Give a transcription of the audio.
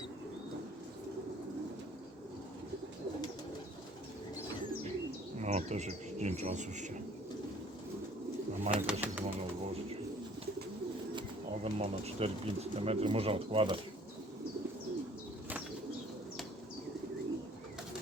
No też jakiś dzień czasu jeszcze. Normalnie też już można odłożyć. Ogon ma na 4-5 cm, można odkładać.